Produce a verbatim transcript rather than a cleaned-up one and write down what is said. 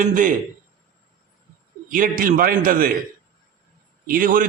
இருட்டில் மறைந்தது. இதுகுறித்து.